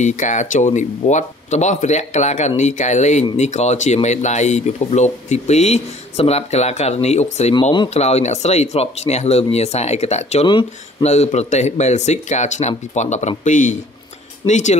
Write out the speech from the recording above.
ការចូលនិវត្តន៍របស់វីរៈកីឡាការិនីកែលេង។ នេះក៏ជាមេដាយពិភពលោកទី2សម្រាប់កីឡាការិនីអ៊ុកស្រីមុំ ក្រោយអ្នកស្រីធ្លាប់ឈ្នះលើវិញ្ញាសាឯកតជននៅប្រទេសបែលហ្សិកកាលឆ្នាំ2017។ នេះជា